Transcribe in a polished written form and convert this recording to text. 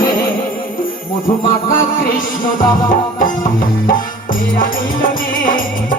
মধুমাখা কৃষ্ণ নাম। কে আনিল রে?